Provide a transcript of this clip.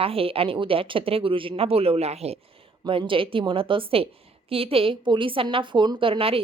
आहे आणि उद्या छत्रे गुरुजींना बोलवलं आहे. म्हणजे ती म्हणत असते की इथे पोलिसांना फोन करणारी.